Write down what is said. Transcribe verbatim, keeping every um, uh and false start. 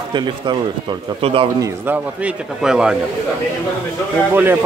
Лифтовых только, туда вниз, да, вот видите, какой лайнер. Ну, более.